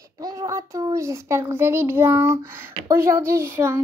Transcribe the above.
Bonjour à tous, j'espère que vous allez bien. Aujourd'hui, je fais un